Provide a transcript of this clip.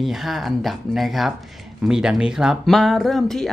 มี 5 อันดับนะครับ มีดังนี้ครับ มาเริ่มที่